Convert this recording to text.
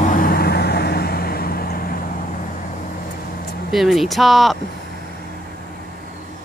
Bimini top.